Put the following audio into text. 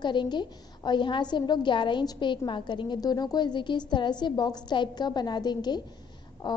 करेंगे और यहाँ से हम लोग 11 इंच पे एक मार्क करेंगे। दोनों को देखिए इस तरह से बॉक्स टाइप का बना देंगे।